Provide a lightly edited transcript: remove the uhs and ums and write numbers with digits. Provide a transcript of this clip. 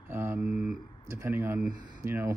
Depending on, you know,